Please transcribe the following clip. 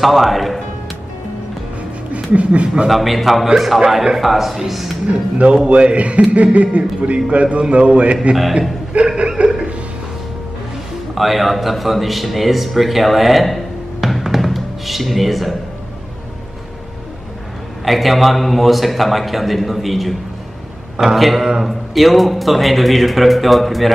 Salário. Quando aumentar o meu salário, eu faço isso. No way. Por enquanto, no way. É. Olha, ela tá falando em chinês porque ela é chinesa. É que tem uma moça que tá maquiando ele no vídeo. É porque eu tô vendo o vídeo pela primeira